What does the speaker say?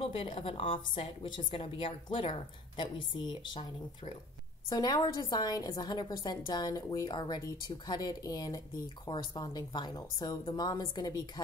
Bit of an offset, which is going to be our glitter that we see shining through. So now our design is 100% done. We are ready to cut it in the corresponding vinyl. So the mom is going to be cut.